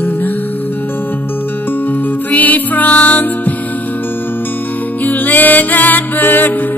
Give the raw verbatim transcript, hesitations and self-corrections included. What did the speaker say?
Now, free from the pain, you lay that burden.